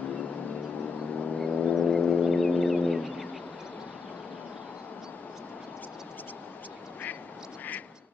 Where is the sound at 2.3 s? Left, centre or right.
Centre.